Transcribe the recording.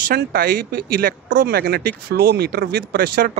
Type electromagnetic flow meter with pressure.